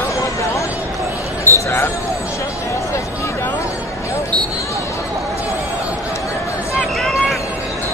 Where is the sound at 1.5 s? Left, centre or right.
Left.